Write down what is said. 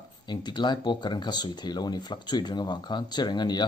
Engtik lai pawh current kha sawi theih lo a ni, fluctuate reng avang khan che reng a ni a.